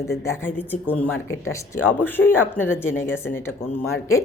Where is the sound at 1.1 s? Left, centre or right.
Left.